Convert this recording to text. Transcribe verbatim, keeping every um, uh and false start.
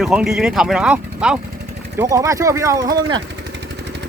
ของดีอยู่ในถ้ำพี่น้อง เอาเอา ยกออกมาโชว์พี่น้องเขาเบิ่งน่ะ